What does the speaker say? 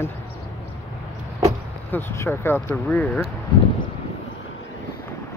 Let's check out the rear.